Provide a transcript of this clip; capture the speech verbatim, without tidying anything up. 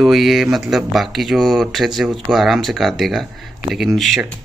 तो ये मतलब बाकी जो थ्रेड्स है उसको आराम से काट देगा, लेकिन शक।